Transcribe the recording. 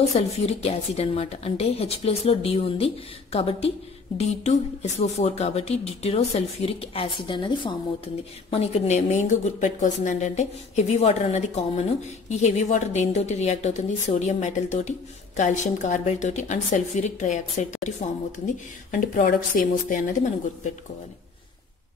Sulphuric acid అనమాట. అంటే H ప్లేస్లో డి ఉంది కాబట్టి D2SO4 కాబట్టి డ్యూటెరో సల్ఫ్యూరిక్ యాసిడ్ అన్నది ఫామ్ అవుతుంది. మనం ఇక్కడ మెయిన్గా గుర్తుపెట్టుకోవాల్సింది ఏంటంటే హెవీ వాటర్ అన్నది కామన్. ఈ హెవీ వాటర్ దేనితోటి రియాక్ట్ అవుతుంది? సోడియం మెటల్ తోటి, కాల్షియం కార్బైడ్ తోటి and sulphuric trioxide తోటి ఫామ్ అవుతుంది. అండ్ ప్రోడక్ట్స్ ఏమొస్తాయి అన్నది మనం గుర్తుపెట్టుకోవాలి.